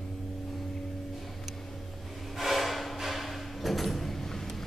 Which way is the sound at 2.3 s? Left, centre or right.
Centre.